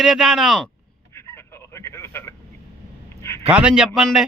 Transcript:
దానం కాదని చెప్పండి.